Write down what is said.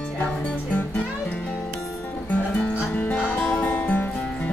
Talented.